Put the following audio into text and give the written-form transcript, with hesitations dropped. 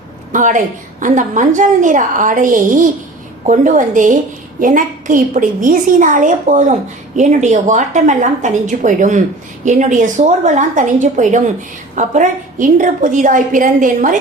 ஆடை. அந்த மஞ்சள் நிற ஆடையை கொண்டு வந்து எனக்கு இப்படி வீசினாலே போதும், என்னுடைய வாட்டமெல்லாம் தணிஞ்சு போயிடும், என்னுடைய சோர்வெல்லாம் தணிஞ்சு போயிடும். அப்புறம் இன்று புதிதாய் பிறந்தேன் மாதிரி.